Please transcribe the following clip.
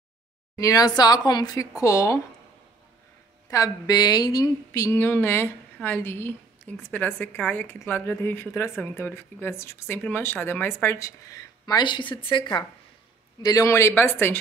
Meninas, só como ficou. Tá bem limpinho, né? Ali. Tem que esperar secar e aquele lado já teve infiltração. Então ele fica, tipo, sempre manchado. É mais parte mais difícil de secar. Dele eu molhei bastante.